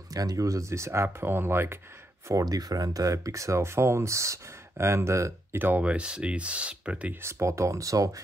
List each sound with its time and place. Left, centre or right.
0.1 s speech: right
2.4 s speech: right
5.6 s speech: right
7.2 s speech: right